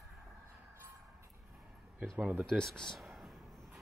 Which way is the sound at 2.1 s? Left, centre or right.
Right.